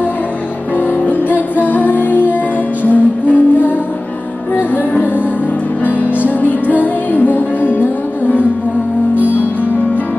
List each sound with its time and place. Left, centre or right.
0.7 s music: left
5.9 s music: left